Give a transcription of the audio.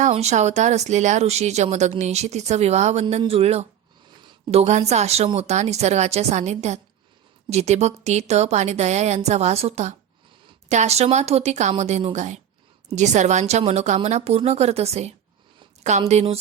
अंशावतार असलेल्या ऋषी जमदग्नींशी तिचं विवाहबंधन जुळलं. दोघांचा आश्रम होता निसर्गाच्या सानिध्यात, जिथे भक्ती, तप आणि दया यांचा वास होता. त्या आश्रमात होती कामधेनू गाय, जी सर्वांच्या मनोकामना पूर्ण करत असे. कामधेनू.